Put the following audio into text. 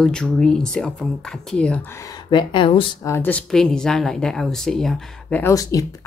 Jewelry instead of from Cartier. Whereas just plain design like that, I would say yeah. Whereas if